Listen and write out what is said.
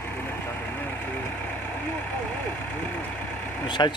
Saib.